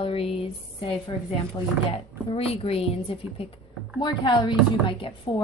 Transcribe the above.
Calories, say for example, you get 3 greens. If you pick more calories, you might get 4.